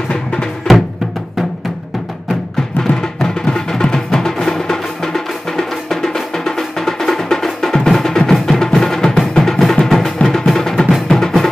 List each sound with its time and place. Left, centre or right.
0.1 s drum: centre
2.8 s music: centre